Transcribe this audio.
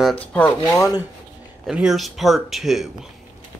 That's part one, and here's part two.